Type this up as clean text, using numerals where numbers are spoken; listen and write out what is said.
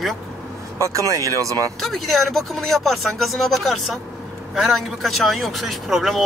Yok. Bakımla ilgili o zaman. Tabii ki de yani bakımını yaparsan, gazına bakarsan, herhangi bir kaçağın yoksa hiç problem.